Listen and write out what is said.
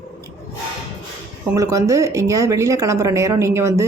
உங்களுக்கு வந்து எங்கேயாவது வெளியில் கிளம்புற நேரம் நீங்கள் வந்து